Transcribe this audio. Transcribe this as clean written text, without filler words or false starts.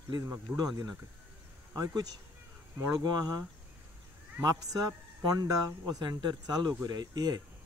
Please म्हाका बुडोवन दिनाका. हांव एकूच मडगांव आहा, म्हापसा पोंडा हो सेंटर चालू करया. ये.